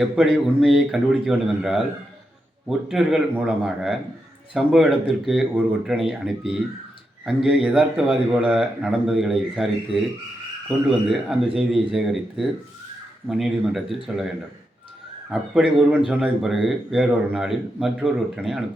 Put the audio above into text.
எப்படி உண்மையை கண்டுபிடிக்க வேண்டும் என்றால், ஒற்றர்கள் மூலமாக சம்பவ இடத்திற்கு ஒரு ஒற்றனை அனுப்பி அங்கே யதார்த்தவாதி போல நடந்ததுகளை விசாரித்து கொண்டு வந்து அந்த செய்தியை சேகரித்து நீதிமன்றத்தில் சொல்ல வேண்டும். அப்படி ஒருவன் சொன்னதுக்கு பிறகு வேறொரு நாளில் மற்றொரு ஒற்றனை அனுப்ப.